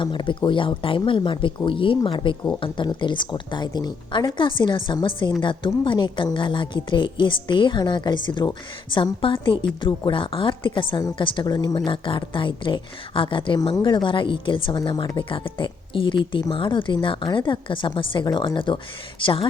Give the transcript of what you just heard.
ಮಾಡಬೇಕು, ಯಾವ ಟೈಮಲ್ಲಿ ಮಾಡಬೇಕು, ಏನು ಮಾಡಬೇಕು ಅಂತಲೂ ತಿಳಿಸ್ಕೊಡ್ತಾ ಇದ್ದೀನಿ. ಹಣಕಾಸಿನ ಸಮಸ್ಯೆಯಿಂದ ತುಂಬಾ ಕಂಗಾಲಾಗಿದ್ದರೆ, ಎಷ್ಟೇ ಹಣ ಗಳಿಸಿದ್ರು, ಸಂಪಾದನೆ ಇದ್ದರೂ ಕೂಡ ಆರ್ಥಿಕ ಸಂಕಷ್ಟಗಳು ನಿಮ್ಮನ್ನು ಕಾಡ್ತಾ ಇದ್ದರೆ, ಹಾಗಾದರೆ ಮಂಗಳವಾರ ಈ ಕೆಲಸವನ್ನು ಮಾಡಬೇಕಾಗತ್ತೆ. ಈ ರೀತಿ ಮಾಡೋದ್ರಿಂದ ಹಣದ ಸಮಸ್ಯೆಗಳು ಅನ್ನೋದು.